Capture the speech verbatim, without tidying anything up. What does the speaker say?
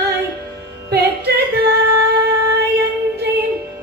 பெற்றதாயன்றி.